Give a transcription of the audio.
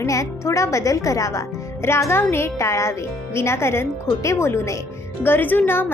वागण्यात थोडा बदल करावा. रागावणे टाळावे. विनाकारण खोटे बोलू नये. गरजूंना.